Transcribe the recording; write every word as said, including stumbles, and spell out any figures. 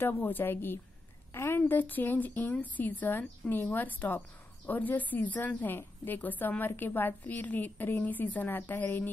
हो जाएगी। And the change in season never stop. और जो सीजन हैं, देखो, समर के बाद फिर रेनी सीजन आता है, रेनी।